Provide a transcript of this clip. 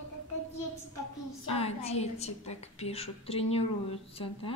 Это дети так пишут. А, дети так пишут, тренируются, да?